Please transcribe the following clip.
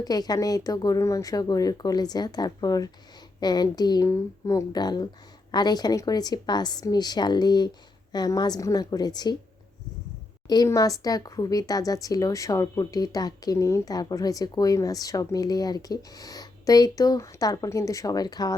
এখানে এই তো গরুর মাংস, গরুর কলেজা, তারপর ডিম, মুগ ডাল, আর এখানে করেছি পাঁচ মিশালি মাছ ভুনা করেছি। এই মাছটা খুবই তাজা ছিল, সরপুঁটি, টাকিনি, তারপর হয়েছে কই মাছ, সব মিলিয়ে আর কি। তো এই তো তারপর কিন্তু সবাই খাওয়া।